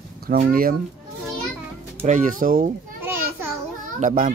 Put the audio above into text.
ក្នុងនាមព្រះយេស៊ូវ ព្រះយេស៊ូវ ដែលបាន។